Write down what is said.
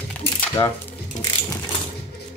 Tá?